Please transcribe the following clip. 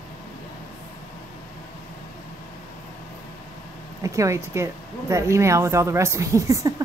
I can't wait to get that email with all the recipes.